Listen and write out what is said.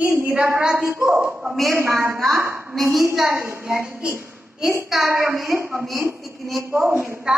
कि निरपराधी को हमें मारना नहीं चाहिए, यानी कि इस काव्य में हमें सीखने को मिलता।